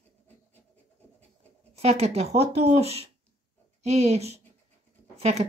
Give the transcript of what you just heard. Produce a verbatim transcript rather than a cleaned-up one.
fekete hatos, és fekete.